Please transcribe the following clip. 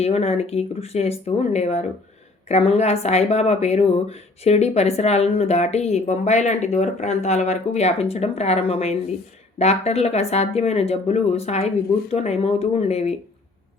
జీవనానికి కృషి చేస్తూ ఉండేవారు. క్రమంగా సాయిబాబా పేరు షిరిడీ పరిసరాలను దాటి బొంబాయి లాంటి దూర ప్రాంతాల వరకు వ్యాపించడం ప్రారంభమైంది. డాక్టర్లకు అసాధ్యమైన జబ్బులు సాయి విభూతితో నయమవుతూ ఉండేవి.